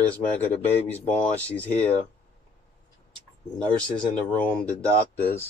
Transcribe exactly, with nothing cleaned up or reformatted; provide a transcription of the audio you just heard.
Man, 'cause the baby's born, she's here. Nurses in the room, the doctors.